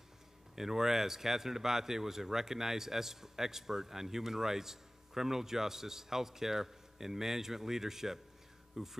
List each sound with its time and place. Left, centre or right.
0.6 s speech: centre